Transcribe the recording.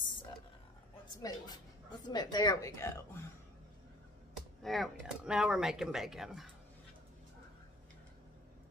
Let's move. Let's move. There we go. There we go. Now we're making bacon.